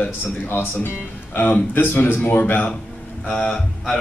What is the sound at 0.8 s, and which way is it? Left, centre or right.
Speech, left.